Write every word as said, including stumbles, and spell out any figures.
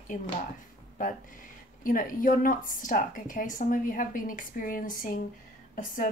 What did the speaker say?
in life. But, you know, you're not stuck, okay? Some of you have been experiencing a certain